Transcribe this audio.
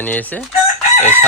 নিয়েছে। এই।